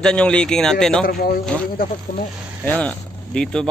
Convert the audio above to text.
Diyan yung leaking natin, no? Trabaho yung uling dapat puno. Kaya nga, dito.